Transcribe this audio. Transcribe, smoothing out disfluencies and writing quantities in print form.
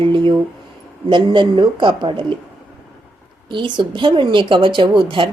ನನ್ನನ್ನು ಕಾಪಾಡಲಿ. ಈ ಸುಬ್ರಹ್ಮಣ್ಯ ಕವಚವು.